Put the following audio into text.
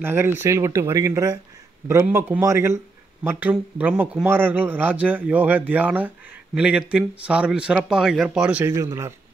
நகரில் செயல்பட்டு வருகின்ற பிரம்ம குமாரிகள் மற்றும் பிரம்ம குமாரர்கள் ராஜ யோக தியான நிலையத்தின் சார்பில் சிறப்பாக ஏற்பாடு செய்திருந்தனர்.